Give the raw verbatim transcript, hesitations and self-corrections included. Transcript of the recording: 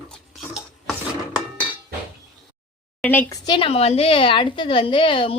Next நம்ம வந்து அடுத்தது வந்து.